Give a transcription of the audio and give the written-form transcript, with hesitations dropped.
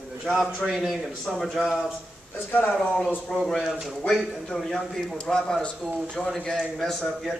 The job training and the summer jobs. Let's cut out all those programs and wait until the young people drop out of school, join a gang, mess up, get